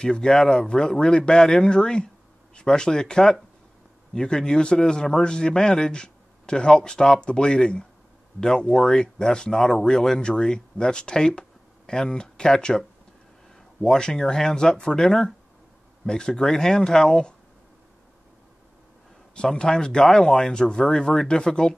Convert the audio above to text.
If you've got a really bad injury, especially a cut, you can use it as an emergency bandage to help stop the bleeding. Don't worry, that's not a real injury. That's tape and ketchup. Washing your hands up for dinner makes a great hand towel. Sometimes guy lines are very, very difficult.